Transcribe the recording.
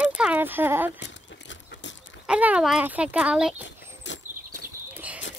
Kind of herb. I don't know why I said garlic.